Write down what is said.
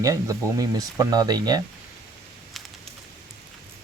இந்த பூமி மிஸ் பண்ணாதீங்க.